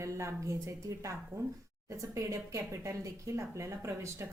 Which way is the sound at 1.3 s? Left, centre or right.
Right.